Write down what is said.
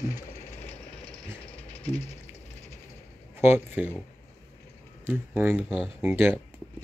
Flight fuel. Find the and get.